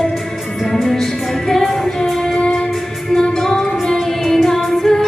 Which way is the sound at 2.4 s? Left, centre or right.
Left.